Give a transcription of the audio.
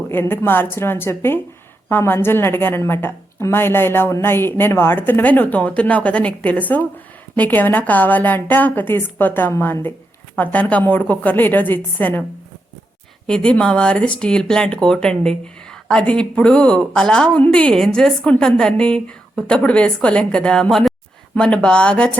ఎందుకు మార్చడం అని చెప్పి మా మంజుల్ని అడిగాను అనమాట. అమ్మ ఇలా ఇలా ఉన్నాయి, నేను వాడుతున్నవే నువ్వు తోముతున్నావు కదా, నీకు తెలుసు, నీకేమైనా కావాలా అంటే తీసుకుపోతా అమ్మా అంది. మొత్తానికి ఆ 3 కుక్కర్లు ఈరోజు ఇచ్చేసాను. ఇది మా వారిది steel plant coat అండి. అది ఇప్పుడు అలా ఉంది, ఏం చేసుకుంటాం దాన్ని, ఉత్తప్పుడు వేసుకోలేం కదా. మొన్న బాగా.